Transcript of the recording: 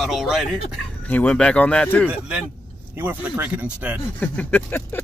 Hole right here. He went back on that too. Then he went for the cricket instead.